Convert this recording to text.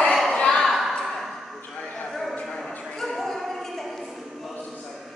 Good job. Which I have been trying to train him. Good boy, I'm gonna get that. Most exciting.